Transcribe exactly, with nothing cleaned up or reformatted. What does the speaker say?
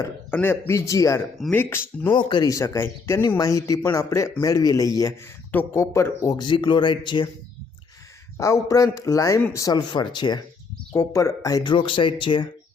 અને PGR mix ન કરી શકાય તેની માહિતી પણ આપણે મેળવી લઈએ. તો કોપર ઓક્ઝીક્લોરાઇડ છે, આ ઉપરાંત લાઇમ સલ્ફર છે, કોપર હાઇડ્રોક્સાઇડ છે.